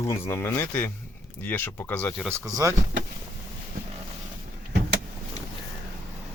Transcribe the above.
Двигун знаменитий, є що показати і розказати.